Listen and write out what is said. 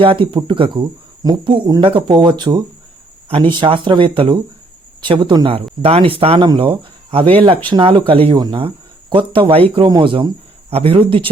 జాతి పుట్టుకకు ముప్పు ఉండకపోవచ్చు అని శాస్త్రవేత్తలు చెబుతున్నారు. దాని స్థానంలో అవే లక్షణాలు కలిగి ఉన్న కొత్త why chromosome అభివృద్ధి.